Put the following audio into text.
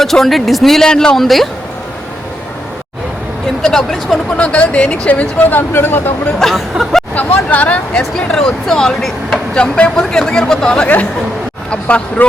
చూడండి, Disney land లో ఉంది. ఇంత డబ్బులు ఇచ్చి కొనుక్కున్నాం కదా, దేనికి క్షమించకూడదు అంటున్నాడు మా తమ్ముడు. కమాన్ రారా, ఎస్కలేటర్ వచ్చాం ఆల్రెడీ, జంప్ అయిపోతే కిందకి వెళ్ళిపోతాం అలాగే. అబ్బా.